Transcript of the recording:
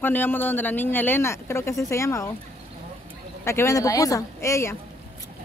Cuando íbamos donde la niña Elena, creo que así se llama, ¿o? La que vende pupusa, ella.